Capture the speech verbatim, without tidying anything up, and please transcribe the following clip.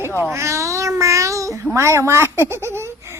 ไม่ ไม่เอาไม่